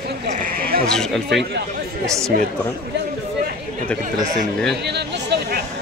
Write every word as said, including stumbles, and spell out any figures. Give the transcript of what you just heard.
هاد جوج ألفين وستمية درهم. هذاك الدراسي مليح.